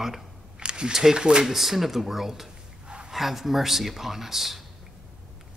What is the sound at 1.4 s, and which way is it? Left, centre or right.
Speech, centre.